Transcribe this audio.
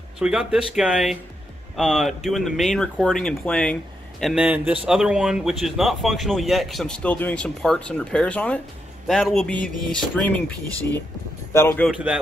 So we got this guy doing the main recording and playing, and then this other one, which is not functional yet because I'm still doing some parts and repairs on it, that will be the streaming PC that'll go to that.